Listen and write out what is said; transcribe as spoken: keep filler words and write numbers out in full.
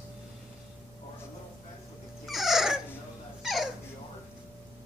Or a little fence with a gate so people know that it's part of the yard.